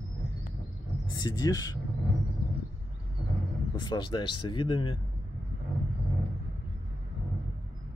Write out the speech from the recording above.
Сидишь, наслаждаешься видами.